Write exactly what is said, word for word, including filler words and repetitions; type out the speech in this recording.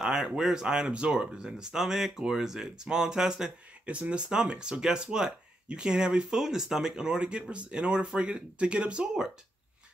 Iron, where is iron absorbed? Is it in the stomach or is it small intestine? It's in the stomach. So guess what? You can't have any food in the stomach in order to get in order for it to get absorbed.